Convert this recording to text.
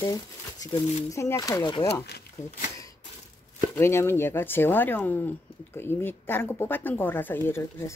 지금 생략하려고요. 왜냐면 얘가 재활용, 이미 다른 거 뽑았던 거라서 얘를 그래서.